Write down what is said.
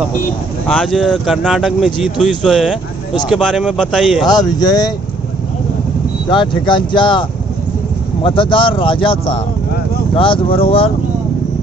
आज कर्नाटक में जीत हुई सो है, उसके बारे में बताइए। हा विजय त्या ठिकाणच्या मतदार राजाचा, त्याचबरोबर।